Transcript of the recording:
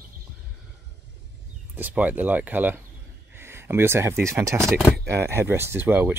despite the light colour. And we also have these fantastic headrests as well, which